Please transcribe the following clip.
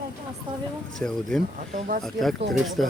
Це один, а так 300.